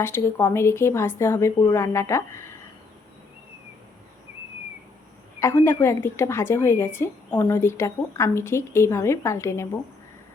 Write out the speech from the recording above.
আঁচটাকে কমে রেখেই ভাজতে হবে পুরো রান্নাটা। এখন দেখো একদিকটা ভাজা হয়ে গেছে, অন্য দিকটাকেও আমি ঠিক এইভাবে পাল্টে নেব।